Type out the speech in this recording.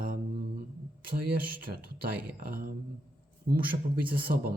Co jeszcze tutaj? Muszę pobyć ze sobą.